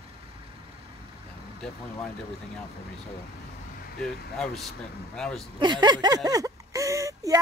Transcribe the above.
Yeah, definitely lined everything out for me. So I was smitten when I looked at it. Yeah.